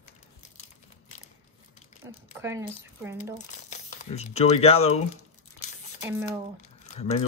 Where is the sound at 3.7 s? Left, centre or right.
Centre.